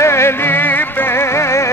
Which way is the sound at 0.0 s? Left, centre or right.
Left.